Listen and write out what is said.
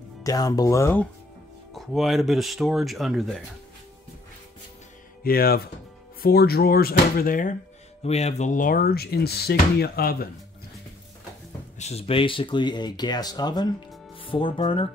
Down below, quite a bit of storage under there. You have 4 drawers over there. We have the large Insignia oven. This is basically a gas oven, 4 burner.